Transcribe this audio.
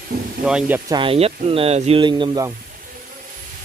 Cho anh đẹp trai nhất Di Linh Lâm Đồng.